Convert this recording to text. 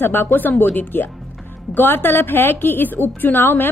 सभा को संबोधित किया। गौरतलब है कि इस उपचुनाव में